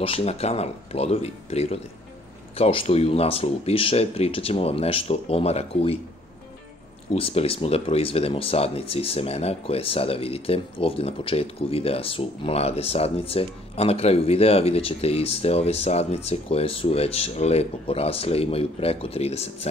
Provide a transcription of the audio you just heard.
Došli na kanal Plodovi prirode. Kao što i u naslovu piše, pričat ćemo vam nešto o marakuji. Uspeli smo da proizvedemo sadnice i semena koje sada vidite. Ovde na početku videa su mlade sadnice, a na kraju videa vidjet ćete iste ove sadnice koje su već lepo porasle, imaju preko 30